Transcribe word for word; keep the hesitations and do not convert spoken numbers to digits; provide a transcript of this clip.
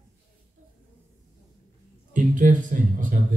Interest चाहिँ असाध्यै।